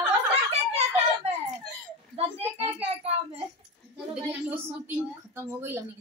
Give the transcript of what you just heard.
के काम है, देखे के काम है। देखिए, हमनी के शूटिंग खत्म हो गई। हमनी।